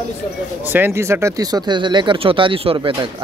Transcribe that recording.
3700-3800 से लेकर 4400 रुपये तक।